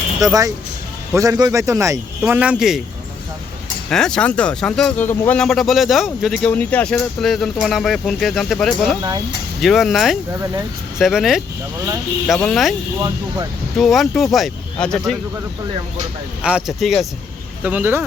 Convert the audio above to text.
তো ভাই হোসেন কবির ভাই তো নাই, তোমার নাম কি? হ্যাঁ, শান্ত। শান্ত, তো মোবাইল নাম্বারটা বলে দাও, যদি কেউ নিতে আসে তাহলে যেন তোমার নাম্বারে ফোন করে জানতে পারে। বলো। 019 78 78 99 99 2125। 2125। আচ্ছা ঠিক, যোগাযোগ করলে আমি করে পাইব। আচ্ছা ঠিক আছে। তো বন্ধুরা।